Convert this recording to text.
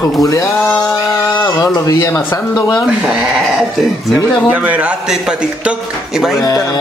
Culeado, weón, lo vivía amasando, weón. Mira, ya me grabaste para TikTok y para Instagram.